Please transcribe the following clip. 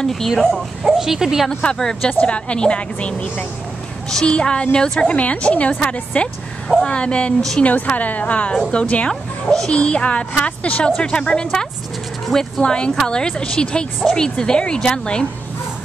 Beautiful. She could be on the cover of just about any magazine, we think. She knows her command. She knows how to sit, and she knows how to go down. She passed the shelter temperament test with flying colors. She takes treats very gently.